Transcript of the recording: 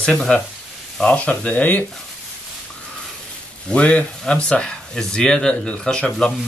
اسيبها 10 دقايق وامسح الزيادة اللي الخشب لما.